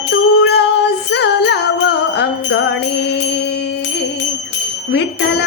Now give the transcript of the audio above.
तुळस लाव अंगणी. विठ्ठल.